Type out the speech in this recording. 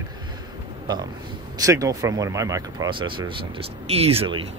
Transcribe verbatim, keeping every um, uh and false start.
um, signal from one of my microprocessors and just easily,